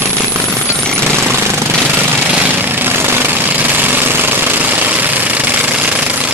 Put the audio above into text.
(no speech)